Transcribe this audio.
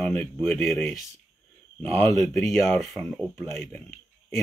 Het bo die res na hulle 3 jaar van opleiding.